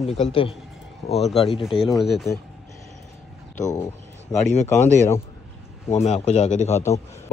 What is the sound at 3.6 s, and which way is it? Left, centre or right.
Speech, centre.